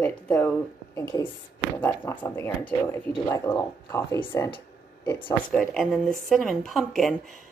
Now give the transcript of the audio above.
It though, in case you know that's not something you're into. If you do like a little coffee scent, it smells good. And then the cinnamon pumpkin.